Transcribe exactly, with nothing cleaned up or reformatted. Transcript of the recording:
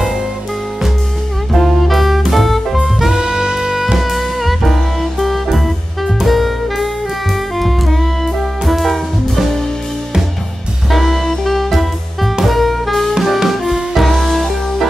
(no speech)